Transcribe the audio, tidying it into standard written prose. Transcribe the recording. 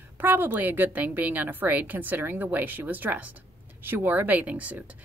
Probably a good thing being unafraid considering the way she was dressed. She wore a bathing suit.